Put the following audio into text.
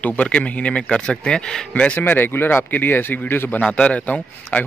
अक्टूबर के महीने में कर सकते हैं। वैसे मैं रेगुलर आपके लिए ऐसी वीडियोस बनाता रहता हूँ। आई